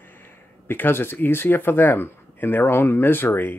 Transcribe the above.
Because it's easier for them in their own misery